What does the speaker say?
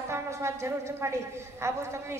વાર્તાનો સ્વાદ જરૂર ચખાડીશ. આ પુસ્તકની.